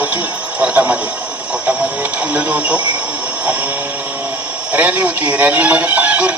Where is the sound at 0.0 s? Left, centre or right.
Right.